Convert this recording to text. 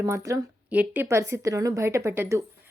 మాత్రం ఎట్టి పరిస్థితుల్లోనూ బయట పెట్టద్దు.